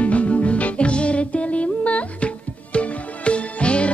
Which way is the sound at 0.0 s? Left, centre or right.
Left.